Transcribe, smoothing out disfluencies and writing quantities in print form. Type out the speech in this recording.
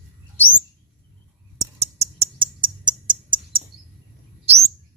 (no speech)